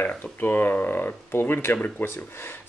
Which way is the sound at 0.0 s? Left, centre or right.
Left.